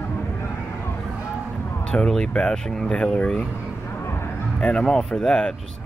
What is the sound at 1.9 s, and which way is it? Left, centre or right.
Speech, centre.